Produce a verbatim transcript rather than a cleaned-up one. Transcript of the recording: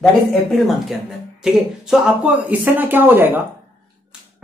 That is April month के अंदर, ठीक है। सो आपको इससे ना क्या हो जाएगा,